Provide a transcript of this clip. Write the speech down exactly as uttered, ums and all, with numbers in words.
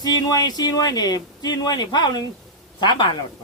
สี่หน่วยสี่หน่วยนี่สี่หน่วยนี่พาวหนึ่งสามบาทแล้ว。